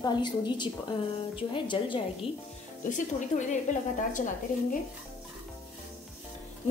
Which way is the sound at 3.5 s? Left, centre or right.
Left.